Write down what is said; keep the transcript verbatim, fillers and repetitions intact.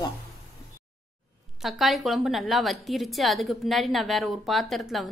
தக்காளி குழம்பு நல்லா வத்திருச்சு. அதுக்கு பின்னாடி நான் வேறு ஒரு பாத்திரத்தில்.